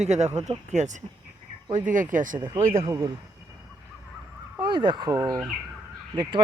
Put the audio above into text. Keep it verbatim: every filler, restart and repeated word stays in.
দিকে দেখো তো কি আছে, ওই দিকে কি আছে দেখো, ওই দেখো গরু, ওই দেখো, দেখতে।